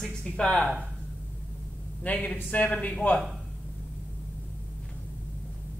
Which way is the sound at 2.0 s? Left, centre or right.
Centre.